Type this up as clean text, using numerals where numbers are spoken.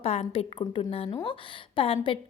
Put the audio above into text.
Pan పెట్టుకుంటున్నాను. Pan.